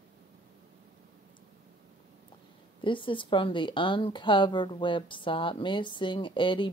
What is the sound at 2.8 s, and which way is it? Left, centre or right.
A woman's voice, left.